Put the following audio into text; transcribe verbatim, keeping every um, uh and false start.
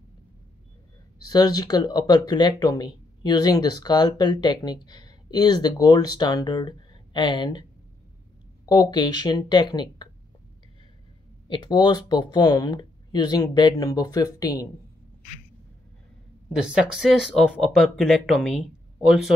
Surgical operculectomy using the scalpel technique is the gold standard and Caucasian technique. It was performed using blade number fifteen. The success of operculectomy also